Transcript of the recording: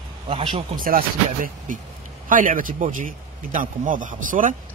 راح اشوفكم سلاسة اللعبة بي. هاي لعبه البوبجي قدامكم موضحة بالصورة.